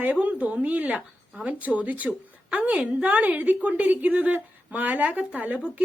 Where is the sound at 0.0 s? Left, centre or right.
Right.